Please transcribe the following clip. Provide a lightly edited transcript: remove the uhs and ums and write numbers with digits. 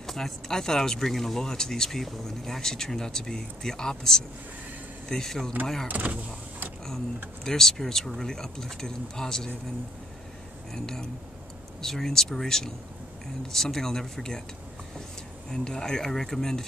And I thought I was bringing aloha to these people, and it actually turned out to be the opposite. They filled my heart with aloha. Their spirits were really uplifted and positive, and it was very inspirational, and it's something I'll never forget. And I recommend, if